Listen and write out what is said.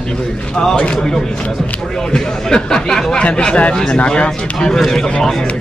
Tempest Dive to the knockout.